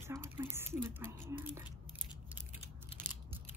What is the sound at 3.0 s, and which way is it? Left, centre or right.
Biting, right.